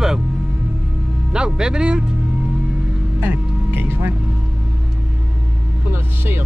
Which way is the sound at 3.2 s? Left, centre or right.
Right.